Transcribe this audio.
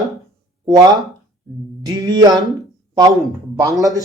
Quadrillion pound. বাংলাদেশের।